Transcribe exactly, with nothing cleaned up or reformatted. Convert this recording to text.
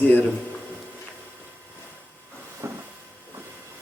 Diyorum.